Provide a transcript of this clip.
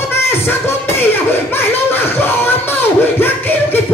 Essa agonia, mas não largou a mão. E aquilo que